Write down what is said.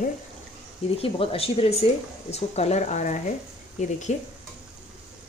ये देखिए बहुत अच्छी तरह से इसको कलर आ रहा है, ये देखिए।